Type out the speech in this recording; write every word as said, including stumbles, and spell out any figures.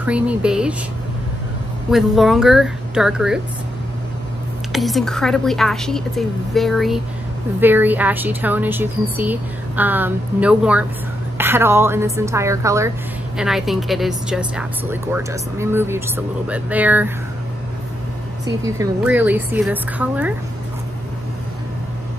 Creamy beige with longer dark roots. It is incredibly ashy. It's a very, very ashy tone, as you can see. Um, no warmth at all in this entire color. And I think it is just absolutely gorgeous. Let me move you just a little bit there. See if you can really see this color.